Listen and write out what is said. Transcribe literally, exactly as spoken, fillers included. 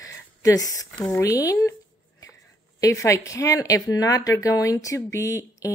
the screen if I can. If not, they're going to be